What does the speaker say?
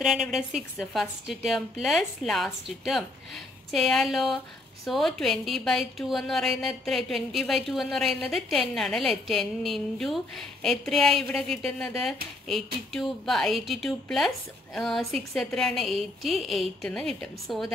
എത്രയാണ് ഇവിടെ? 6. First term plus last term ചെയ്യാലോ. സോ 20/2 എന്ന് പറയുന്നത് എത്ര? 20/2 എന്ന് പറയുന്നത് 10 ആണ് അല്ലേ? 10 ഇൻറ്റു എത്രയാണ് ഇവിടെ കിട്ടുന്നത്? 82 plus 6 എത്രയാണ്? 88 എന്ന് കിട്ടും. സോ.